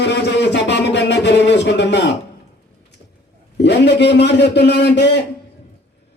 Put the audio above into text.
రోజు ఈ సభాముఖంగా తెలియజేసుకుంటున్నా. ఎందుకు ఈ మాట చెప్తున్నానంటే,